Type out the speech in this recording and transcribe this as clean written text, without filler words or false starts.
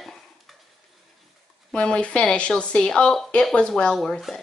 When we finish, you'll see, oh, it was well worth it.